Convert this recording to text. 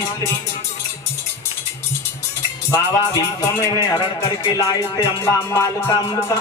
स्त्री। बाबा भीष्म ने हरण करके लाए थे अम्बा अंबालिका अंबिका।